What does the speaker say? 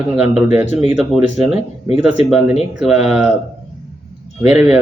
Control చేయొచ్చు. మిగతా పోలీసులను, మిగతా సిబ్బందిని వేరే.